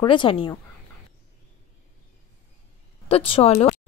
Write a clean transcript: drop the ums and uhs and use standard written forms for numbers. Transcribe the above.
করে জানিও। তো চলো।